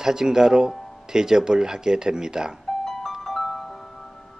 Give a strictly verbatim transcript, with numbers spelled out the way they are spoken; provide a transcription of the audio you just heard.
사진가로 대접을 하게 됩니다.